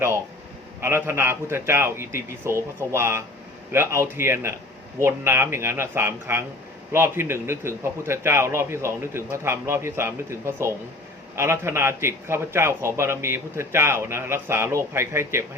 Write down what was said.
ดอก อาราธนาพุทธเจ้า อิติปิโสภควา แล้วเอาเทียนน่ะวนน้ำอย่างนั้นน่ะสามครั้ง รอบที่หนึ่งนึกถึงพระพุทธเจ้า รอบที่สองนึกถึงพระธรรม รอบที่สามนึกถึงพระสงฆ์อาราธนาจิตข้าพเจ้าขอบารมีพุทธเจ้านะรักษาโรคภัยไข้เจ็บให้